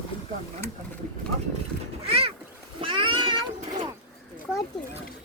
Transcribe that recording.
இருக்காங்களான்னு கண்டுபிடிக்கலாம். கோட்டி.